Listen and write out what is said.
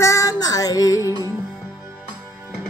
ない。